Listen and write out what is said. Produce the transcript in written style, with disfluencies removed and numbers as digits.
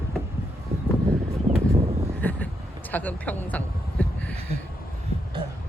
작은 평상.